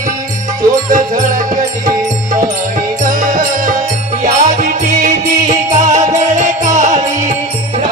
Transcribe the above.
ज्योत झळकली आई ग. या विटीती काजळ काळी.